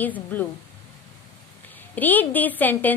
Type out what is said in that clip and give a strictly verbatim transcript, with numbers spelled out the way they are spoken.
Is blue. Read these sentences.